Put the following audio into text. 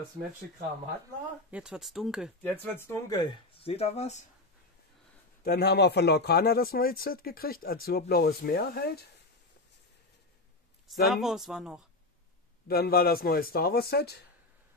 Das Magic-Kram hatten wir. Jetzt wird's dunkel. Jetzt wird's dunkel. Seht ihr was? Dann haben wir von Lorcana das neue Set gekriegt. Azurblaues Meer halt. Star Wars war noch. Dann war das neue Star Wars Set.